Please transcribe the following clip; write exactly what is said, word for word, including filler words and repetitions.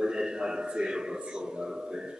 Hogy egyházi célokat szolgáló könyv.